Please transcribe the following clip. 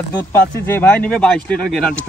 দুধ পাচ্ছি, যে ভাই নিবে 22 লিটার গ্যারান্টি।